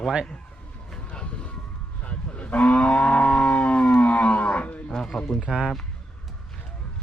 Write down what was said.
ไว้ ขอบคุณครับ